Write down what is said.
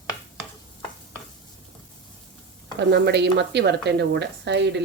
അപ്പം നമ്മുടെ ഈ മത്തി വറുത്തതിന്റെ കൂടെ സൈഡിൽ.